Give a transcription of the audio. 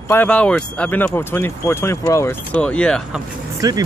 5 hours. I've been up for 24 hours. So yeah, I'm sleepy.